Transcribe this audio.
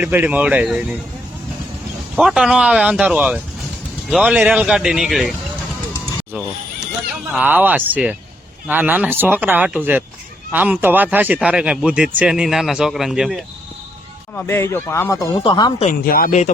બેડી મવડાઈ જાય નહીં. ફોટો નો આવે, અંધારું આવે. જોલી રેલગાડી નીકળી. જો, આવાજ છે. આ નાના છોકરા હાટું છે. આમ તો વાત હાચી, તારે કઈ બુદ્ધિ જ છે નહીં નાના છોકરાની જેમ. આમાં બે જો, પણ આમાં તો હું તો હામતો નથી. આ બે તો.